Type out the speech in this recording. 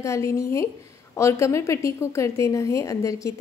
लगा लेनी है और कमर पट्टी को कर देना है अंदर की।